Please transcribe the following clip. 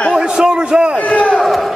Pull his shoulders on.